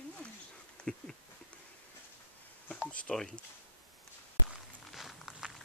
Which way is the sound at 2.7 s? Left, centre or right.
Left.